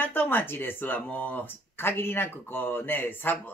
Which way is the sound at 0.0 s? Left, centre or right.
Left.